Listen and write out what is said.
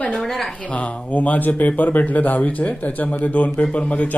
बनवणार आहे. हा, उमाचे पेपर भेटले 10वीचे, त्याच्यामध्ये 2 पेपर मध्ये.